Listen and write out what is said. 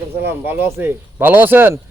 সালাম, ভালো আছে। ভালো আছেন?